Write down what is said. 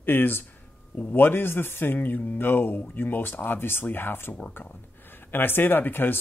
Is what is the thing you know you most obviously have to work on? And I say that because